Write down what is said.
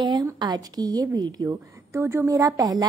हम आज की ये वीडियो। तो जो मेरा पहला